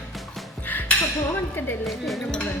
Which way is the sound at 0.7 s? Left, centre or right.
Left.